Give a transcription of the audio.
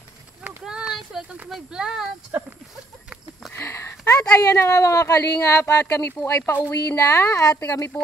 Hello guys! Welcome to my vlog! At ayan na nga mga kalingap, at kami po ay pauwi na at kami po